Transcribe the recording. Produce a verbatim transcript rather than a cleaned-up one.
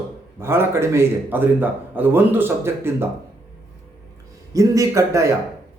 ಬಹಳ ಕಡಿಮೆ ಇದೆ. ಅದರಿಂದ ಅದು ಒಂದು ಸಬ್ಜೆಕ್ಟಿಂದ. ಹಿಂದಿ ಕಡ್ಡಾಯ.